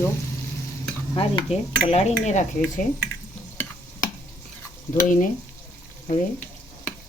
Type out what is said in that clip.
આ રીતે પલાળીને રાખ્યો છે ધોઈને. હવે.